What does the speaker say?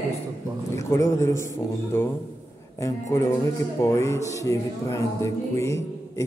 Il colore dello sfondo è un colore che poi si riprende qui e.